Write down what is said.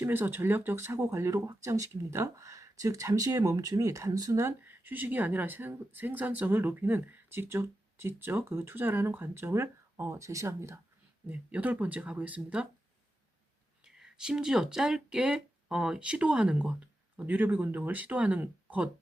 쉼에서 전략적 사고 관리로 확장시킵니다. 즉 잠시의 멈춤이 단순한 휴식이 아니라 생산성을 높이는 지적 그 투자라는 관점을 제시합니다. 네, 여덟 번째 가보겠습니다. 심지어 짧게 시도하는 것, 뉴로빅 운동을 시도하는 것.